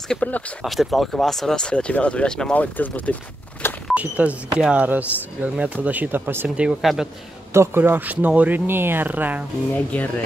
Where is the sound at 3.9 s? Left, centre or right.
Right.